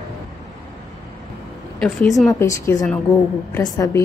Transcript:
Eu fiz uma pesquisa no Google para saber